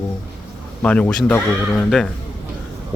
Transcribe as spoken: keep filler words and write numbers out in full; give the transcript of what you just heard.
많이 오신다고 그러는데.